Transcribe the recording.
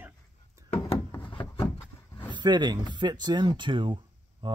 Fitting fits into